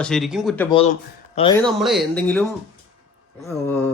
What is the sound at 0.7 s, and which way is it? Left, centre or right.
Speech, centre.